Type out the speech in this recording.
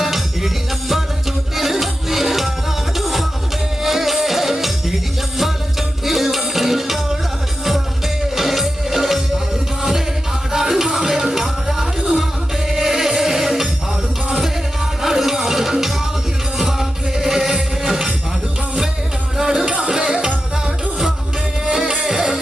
ഇടിലമ്പല ചോട്ടിൽ വന്നിട്ടാടാടുപാമ്പേ, ഇടിലമ്പല ചോട്ടിൽ വന്നിട്ടാടാടുപാമ്പേ. ആടുപാമ്പേ ആടാടുപാമ്പേ ആടാടുപാമ്പേ, ആടുപാമ്പേ ആടാടുപാമ്പേ കാവിലമ്പാമ്പേ, ആടുപാമ്പേ ആടാടുപാമ്പേ ആടാടുപാമ്പേ.